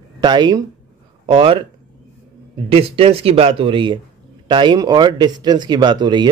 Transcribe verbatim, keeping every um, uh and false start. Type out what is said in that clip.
Time और distance की बात हो रही है, टाइम और डिस्टेंस की बात हो रही है।